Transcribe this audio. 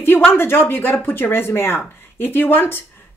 If you want the job, you got to put your resume out. If you want